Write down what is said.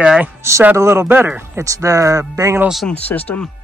Guy sound a little better. It's the Bang & Olufsen system.